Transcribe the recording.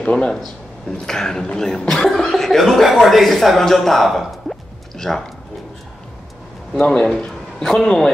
Pelo menos. Cara, não lembro. Eu nunca acordei sem saber onde eu tava. Já. Não lembro. E quando não lembro?